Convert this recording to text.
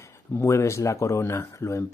Mueves la corona, lo